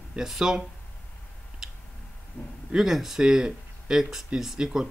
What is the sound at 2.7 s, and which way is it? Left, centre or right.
Speech, centre.